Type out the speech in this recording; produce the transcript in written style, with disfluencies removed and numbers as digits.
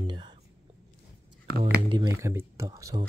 Niya. O hindi maikabit to. So,